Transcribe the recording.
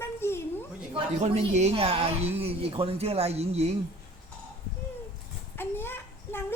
เป็นหญิง ผู้หญิง อีกคนเป็นหญิงอ่ะหญิงอีกคนนึงชื่ออะไรหญิงหญิง อันเนี้ยนาง